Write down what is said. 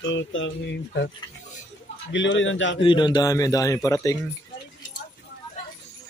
Putang ina. Bili ulit ng jacket. Yun, ang dami parating.